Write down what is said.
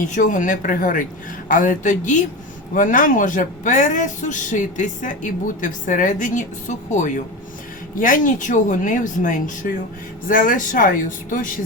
Нічого не пригорить. Але тоді вона може пересушитися і бути всередині сухою. Я нічого не зменшую, залишаю 160.